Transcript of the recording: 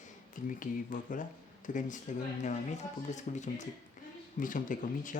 Filmiki i w ogóle. Tylko nic z tego nie ma miejsca, po prostu widzą tego micia.